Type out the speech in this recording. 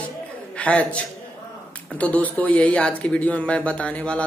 Hatch. तो दोस्तों यही आज की वीडियो में मैं बताने वाला।